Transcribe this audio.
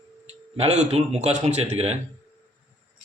மிளகுத்தூள் 3/4 ஸ்பூன் சேர்த்துக்கிறேன்.